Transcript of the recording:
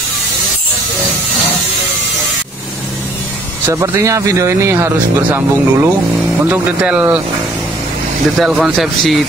Sepertinya video ini harus bersambung dulu. Untuk detail konsepsi.